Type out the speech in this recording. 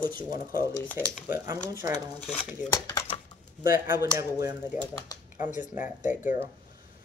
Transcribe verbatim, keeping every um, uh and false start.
What you wanna call these hats, but I'm gonna try it on just for you. But I would never wear them together. I'm just not that girl.